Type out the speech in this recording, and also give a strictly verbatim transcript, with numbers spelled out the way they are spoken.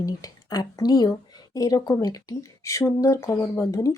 Minute. আপনিও এরকম একটি সুন্দর কোমরবন্ধনী।